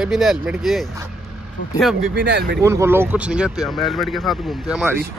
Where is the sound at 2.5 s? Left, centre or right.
Centre.